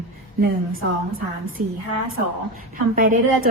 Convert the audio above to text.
1 2 3 4 5 2 ทำไปเรื่อยๆจน